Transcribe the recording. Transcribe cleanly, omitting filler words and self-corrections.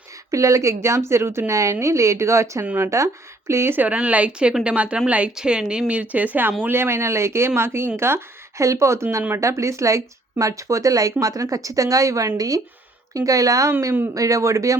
పిల్లలకి ఎగ్జామ్స్ జరుగుతున్నాయని లేటుగా వచ్చానమాట. ప్లీజ్ ఎవరైనా లైక్ చేయకుంటే మాత్రం లైక్ చేయండి. మీరు చేసే అమూల్యమైన లైకే మాకు ఇంకా హెల్ప్ అవుతుందన్నమాట. ప్లీజ్ లైక్ మర్చిపోతే లైక్ మాత్రం ఖచ్చితంగా ఇవ్వండి. ఇంకా ఇలా మేము ఇక్కడ ఒడిబియ్యం.